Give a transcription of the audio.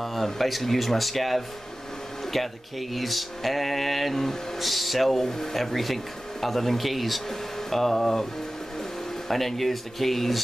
Basically use my scav, gather keys, and sell everything other than keys. And then use the keys.